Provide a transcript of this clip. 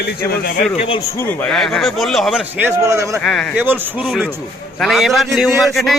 কেবল শুরু। কেবল শুরু ভাই, এইভাবে বললে হবে না, শেষ বলা যাবে না, কেবল শুরু লিচু। তাহলে এবার নিউ মার্কেটে।